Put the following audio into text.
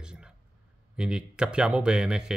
Quindi capiamo bene che